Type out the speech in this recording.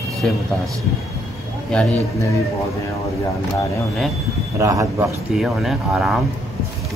से मुतासिर, यानी जितने भी पौधे हैं और जानदार हैं, उन्हें राहत बख्शती है, उन्हें आराम।